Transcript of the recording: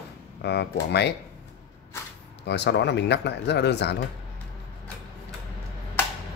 của máy. Rồi sau đó là mình nắp lại, rất là đơn giản thôi.